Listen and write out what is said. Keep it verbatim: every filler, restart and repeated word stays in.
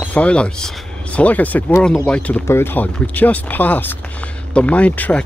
Photos. So like I said, we're on the way to the bird hide. We just passed the main track.